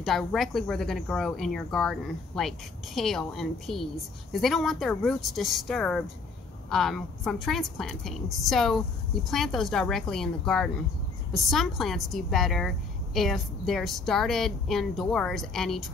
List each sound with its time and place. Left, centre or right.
0.0 s speech: centre